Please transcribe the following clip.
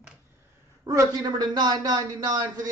Rookie number to 999 for the